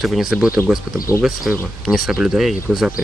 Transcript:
Чтобы не забыл ты Господа Бога своего, не соблюдая Его заповеди.